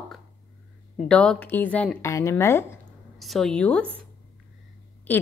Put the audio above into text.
Dog is an animal, so use.